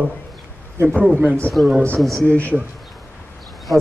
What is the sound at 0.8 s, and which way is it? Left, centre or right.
Speech, right.